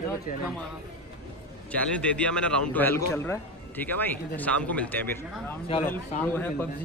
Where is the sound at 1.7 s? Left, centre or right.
Centre.